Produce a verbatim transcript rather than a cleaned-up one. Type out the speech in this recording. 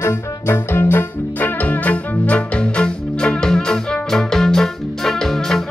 (no speech)